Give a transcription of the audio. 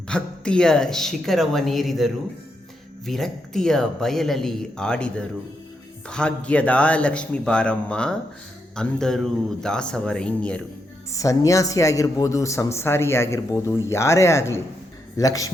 ಭಕ್ತಿಯ ಶಿಖರವನೇರಿದರು, ವಿರಕ್ತಿಯ ಬಯಲಲಿ ಆಡಿದರು, ಭಾಗ್ಯದ ಲಕ್ಷ್ಮಿ ಬಾರಮ್ಮ ಅಂದರು ದಾಸವರೇಣ್ಯರು. ಸನ್ಯಾಸಿಯಾಗಿರ್ಬೋದು, ಸಂಸಾರಿಯಾಗಿರ್ಬೋದು, ಯಾರೇ ಆಗಲಿ, ಲಕ್ಷ್ಮೀ.